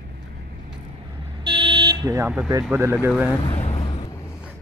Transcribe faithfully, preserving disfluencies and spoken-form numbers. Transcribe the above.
ये यहाँ पे पेड़ पौधे लगे हुए हैं।